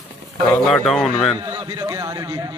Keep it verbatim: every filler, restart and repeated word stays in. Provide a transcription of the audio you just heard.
काला down when. फिर अगे आ रहे हो जी।